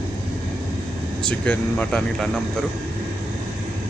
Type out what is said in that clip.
Chicken, mutton ఇట్లా అన్నీ అమ్ముతారు.